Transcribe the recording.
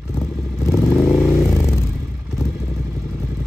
(no speech)